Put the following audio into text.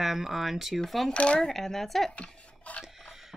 Them onto foam core, and that's it.